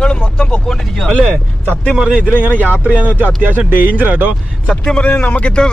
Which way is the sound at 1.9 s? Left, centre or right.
Centre.